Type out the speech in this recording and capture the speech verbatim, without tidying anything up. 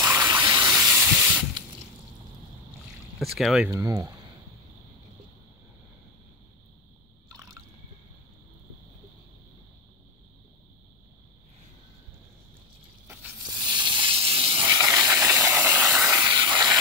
Let's go even more.